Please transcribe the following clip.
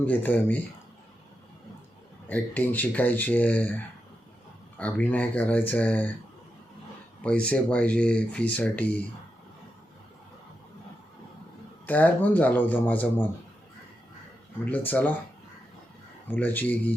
घेतो आहे मी. ॲक्टिंग शिकायची आहे, अभिनय करायचा आहे, पैसे पाहिजे फीसाठी. तयार पण झालं होतं माझं मन. म्हटलं चला, मुलाची एक.